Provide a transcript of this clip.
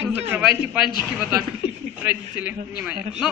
Закрывайте пальчики вот так, родители, внимание. Но.